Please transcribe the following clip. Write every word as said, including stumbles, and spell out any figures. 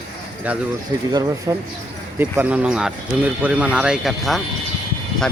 Gazipur city corporation, তিপ্পান্ন নং আট। জমির পরিমাণ আড়াই কাঠা।